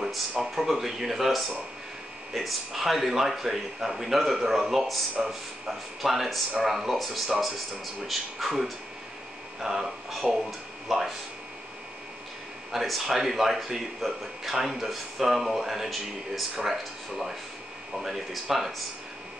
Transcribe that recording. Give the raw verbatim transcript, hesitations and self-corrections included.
Are probably universal. It's highly likely, uh, we know that there are lots of, of planets around lots of star systems which could uh, hold life. And it's highly likely that the kind of thermal energy is correct for life on many of these planets.